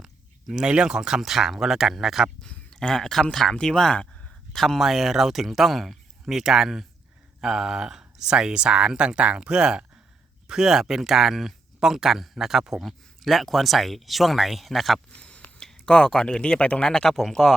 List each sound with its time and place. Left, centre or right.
0.0 s speech: centre
2.5 s speech: centre
15.1 s a sound: left
15.6 s speech: centre